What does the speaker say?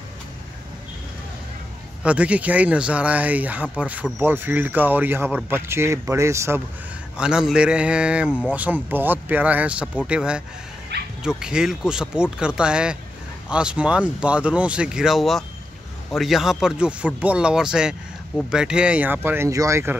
देखिए क्या ही नज़ारा है यहाँ पर फुटबॉल फील्ड का, और यहाँ पर बच्चे बड़े सब आनंद ले रहे हैं। मौसम बहुत प्यारा है, सपोर्टिव है, जो खेल को सपोर्ट करता है। आसमान बादलों से घिरा हुआ, और यहाँ पर जो फुटबॉल लवर्स हैं वो बैठे हैं यहाँ पर एंजॉय कर रहे हैं।